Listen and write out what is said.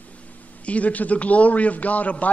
Either to the glory of God abiding.